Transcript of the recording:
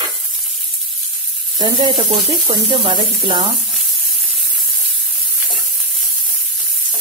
வெங்காயத்தை போட்டு கொஞ்சம் வதக்கிக்கலாம்.